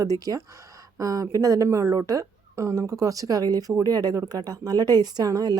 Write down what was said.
ശ്രദ്ധിക്കുക. പിന്നെ അതിന്റെ മുകളിലോട്ട് നമുക്ക് കുറച്ച് കറി ലീഫ് കൂടി ആഡ് ചെയ്ത് കൊടുക്കാം കേട്ടോ. നല്ല ടേസ്റ്റാണ്.